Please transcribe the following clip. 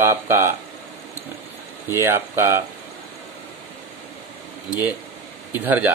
आपका ये इधर जा।